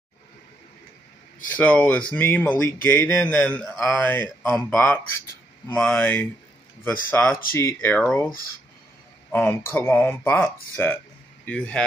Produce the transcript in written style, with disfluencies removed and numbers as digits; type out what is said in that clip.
So it's me, Malik Gayden, and I unboxed my Versace Eros cologne box set. You have.